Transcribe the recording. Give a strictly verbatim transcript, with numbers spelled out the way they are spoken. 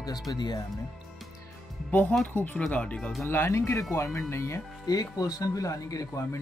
इस पे दिया है हमने। बहुत खूबसूरत आर्टिकल्स हैं, लाइनिंग की रिक्वायरमेंट नहीं है, एक परसेंट भी लाइनिंग की रिक्वायरमेंट।